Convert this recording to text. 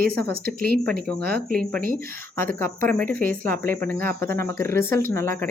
ஃபேஸை first clean பண்ணிக்கோங்க. Clean பண்ணி அதுக்கப்புறமேட்டு ஃபேஸில் அப்ளை பண்ணுங்கள். அப்போ தான் நமக்கு ரிசல்ட் நல்லா கிடைக்கும்.